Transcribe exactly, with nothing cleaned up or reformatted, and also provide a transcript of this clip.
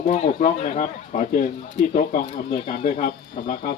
ม่วงอกล่องนะครับ ขอเชิญที่โต๊ะกองอำนวยการด้วยครับสำหรับข้าว